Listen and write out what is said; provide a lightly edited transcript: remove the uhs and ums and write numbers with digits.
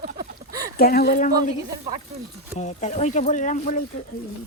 কেন বললাম বলি? হ্যাঁ, তাহলে ওইটা বললাম বলেই তো।